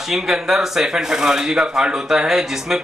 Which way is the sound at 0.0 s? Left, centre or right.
Centre.